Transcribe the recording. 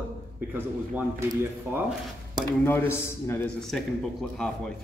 Because it was one PDF file, but you'll notice, you know, there's a second booklet halfway.